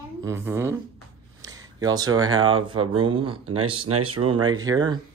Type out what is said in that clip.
Mm-hmm. You also have a room, a nice, nice room right here.